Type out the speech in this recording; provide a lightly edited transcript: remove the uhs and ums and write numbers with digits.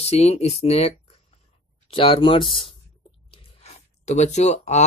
Seen snake charmers. तो बच्चों,